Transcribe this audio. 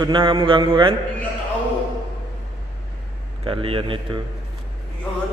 Sunnah kamu ganggu kan? Enggak tahu. Kalian itu.